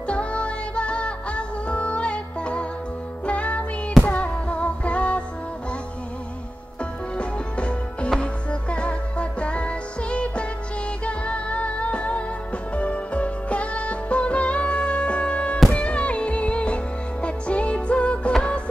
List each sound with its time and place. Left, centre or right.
0.0 s music: left
4.0 s a sound: left
6.8 s music: left